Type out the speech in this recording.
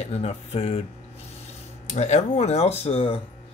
Enough food. Everyone else.